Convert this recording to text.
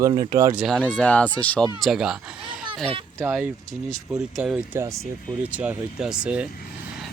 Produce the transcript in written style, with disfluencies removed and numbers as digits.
Network যেখানে যা আছে সব জায়গা একটাই জিনিস পরিচয় হইতে আছে, পরিচয় হইতে আছে।